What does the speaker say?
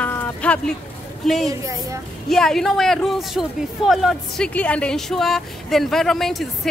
Public place. Yeah, you know, where rules should be followed strictly and ensure the environment is safe.